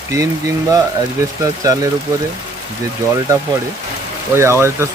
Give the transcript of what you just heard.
Tin কিংবা asbestos চালের উপরে যে জলটা পড়ে ওই আওয়াজটা।